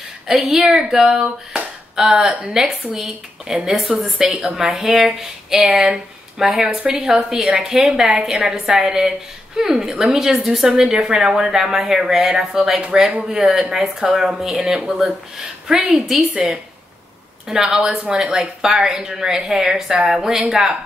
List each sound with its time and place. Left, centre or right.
0.3 s a woman's voice: centre
17.5 s a woman's voice: centre
20.1 s speech: centre
20.3 s a woman's voice: centre